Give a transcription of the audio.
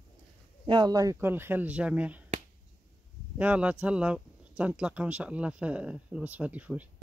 يا الله يكون الخير للجميع. يلا تهلاو، تنتلاقاو ان شاء الله في الوصفة ديال الفول.